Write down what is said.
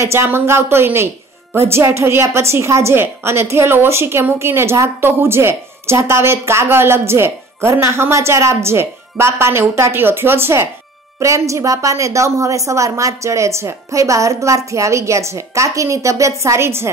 ચા મંગાવતોય નહીં. ભજીયા ઠર્યા પછી ખાજે અને થેલો ઓશીકે મૂકીને જાગતો હુજે. જાતા વેત કાગળ લખજે, ઘરના સમાચાર આપજે. બાપાને ઉટાટીયો થયો છે. પ્રેમજી બાપાને દમ હવે સવારમાં જ ચડે છે. ફૈબા હરદ્વારથી આવી ગયા છે. કાકીની તબિયત સારી છે.